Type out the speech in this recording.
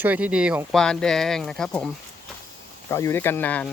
ช่วยที่ดีของควานแดงนะครับผม ก็อยู่ด้วยกันนาน